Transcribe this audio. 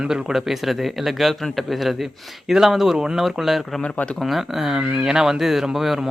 நண்பர்கள் கூட பேசுகிறது, இல்லை கேர்ள் ஃப்ரெண்ட்டை பேசுகிறது, இதெல்லாம் வந்து ஒரு 1 ஹவர்க்குள்ளே இருக்கிற மாதிரி பார்த்துக்கோங்க. ஏன்னா வந்து ரொம்பவே ஒரு.